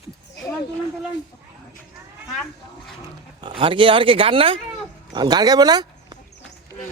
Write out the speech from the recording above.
আর কি গান না, গান গাইবো না?